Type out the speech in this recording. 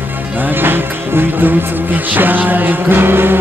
На миг уйдут печали, грусть.